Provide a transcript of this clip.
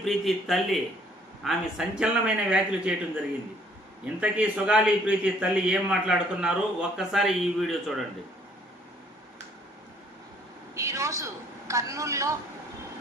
ప్రీతి తల్లి ఆమె సంచలనమైన వ్యాఖ్యలు చేయటం జరిగింది. ఇంతకీ సుగాలి ప్రీతి తల్లి ఏం మాట్లాడుతున్నారు, ఒక్కసారి ఈ వీడియో చూడండి. ఈరోజు కర్నూలులో.